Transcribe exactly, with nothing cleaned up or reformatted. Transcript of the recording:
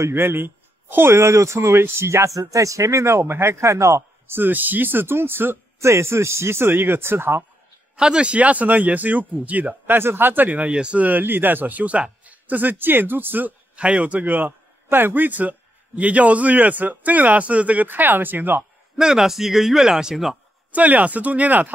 园林，后人呢就称之为习家池。在前面呢，我们还看到是习氏宗祠，这也是习氏的一个祠堂。它这习家池呢也是有古迹的，但是它这里呢也是历代所修缮。这是建筑池，还有这个半龟池，也叫日月池。这个呢是这个太阳的形状，那个呢是一个月亮形状。这两池中间呢，它。